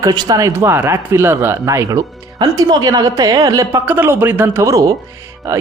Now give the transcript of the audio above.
ಕಚ್ತಾನೆ ಇದ್ವು ಆ ರಾಟ್ವೀಲರ್ ನಾಯಿಗಳು. ಅಂತಿಮವಾಗಿ ಏನಾಗುತ್ತೆ, ಅಲ್ಲೇ ಪಕ್ಕದಲ್ಲಿ ಒಬ್ಬರು ಇದ್ದಂಥವರು.